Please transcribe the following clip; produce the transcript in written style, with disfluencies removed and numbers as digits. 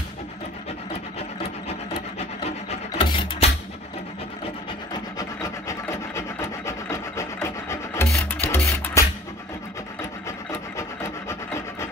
(no speech)